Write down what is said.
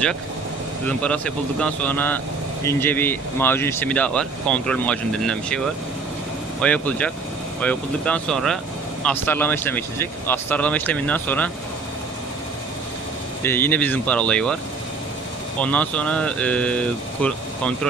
Zımparası yapıldıktan sonra ince bir macun işlemi daha var. Kontrol macun denilen bir şey var. O yapılacak. O yapıldıktan sonra astarlama işlemi geçilecek. Astarlama işleminden sonra yine bir zımpara olayı var. Ondan sonra kontrol.